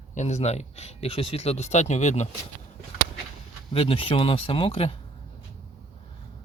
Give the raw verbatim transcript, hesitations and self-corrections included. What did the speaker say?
Я не знаю. Якщо світла достатньо, видно. Видно, що воно все мокре.